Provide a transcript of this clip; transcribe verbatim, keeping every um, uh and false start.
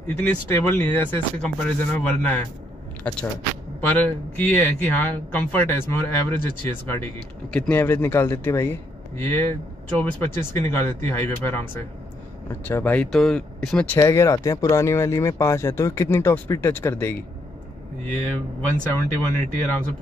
इतनी स्टेबल नहीं है जैसे इसके कंपैरिजन में वरना है। अच्छा। पर की ये है कि हाँ कंफर्ट है इसमें और एवरेज अच्छी है इस गाड़ी की। कितनी एवरेज निकाल देती है भाई ये? ये चौबीस पच्चीस की निकाल देती है हाईवे पर आराम से। अच्छा भाई, तो इसमें छः गियर आते हैं, पुरानी वाली में पाँच है, तो कितनी top speed touch कर देगी? ये one seventy one eighty आराम से।